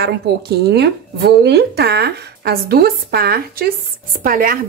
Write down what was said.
Um pouquinho, vou untar as duas partes, espalhar